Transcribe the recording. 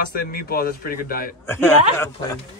Pasta and meatballs, that's a pretty good diet. Yeah.